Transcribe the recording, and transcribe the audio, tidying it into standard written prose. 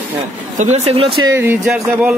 হ্যাঁ, তো ভিউয়ার্স, এগুলো হচ্ছে রিচার্জেবল।